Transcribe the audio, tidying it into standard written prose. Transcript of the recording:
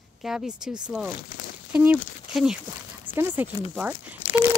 Gabby's too slow. Can you, I was going to say, can you bark? Can you